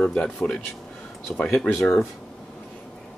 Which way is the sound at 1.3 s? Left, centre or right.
Centre.